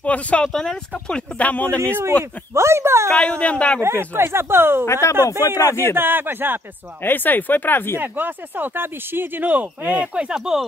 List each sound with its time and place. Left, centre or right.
0.0 s speech: left
0.5 s speech: centre
1.4 s speech: left
2.5 s speech: right
3.2 s speech: left
3.8 s speech: right
5.6 s speech: left
5.9 s speech: right
7.0 s speech: left
8.0 s speech: right
10.1 s speech: centre